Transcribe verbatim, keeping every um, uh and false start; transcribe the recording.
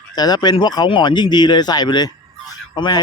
แต่ถ้าเป็นพวกเขาหงอนยิ่งดีเลยใส่ไปเลย เขาไม่ให้